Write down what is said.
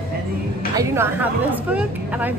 I do not have this book, and I'm